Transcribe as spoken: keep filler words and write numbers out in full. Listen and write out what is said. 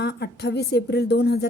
अठ्ठावीस एप्रिल दोन हजार.